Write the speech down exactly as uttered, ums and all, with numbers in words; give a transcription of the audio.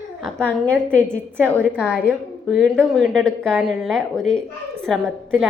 അപ്പം അങ്ങനെ ത്യജിച്ച ഒരു കാര്യം വീണ്ടും വീണ്ടെടുക്കാനുള്ള ഒരു ശ്രമത്തിലാണ്.